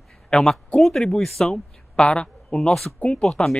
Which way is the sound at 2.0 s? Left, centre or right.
Centre.